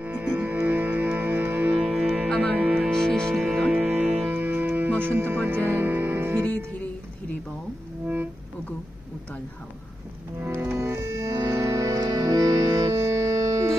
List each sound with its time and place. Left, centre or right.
0.0 s music: centre
1.8 s music: centre
2.2 s music: centre
2.5 s music: centre
2.9 s music: centre
3.3 s music: centre
3.7 s music: centre
10.4 s music: right